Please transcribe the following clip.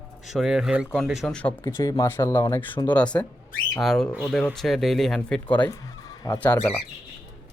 শরীরের health condition সব কিছুই মাশাআল্লাহ অনেক সুন্দর আছে। আর ওদের হচ্ছে daily hand feed করাই 4 বেলা।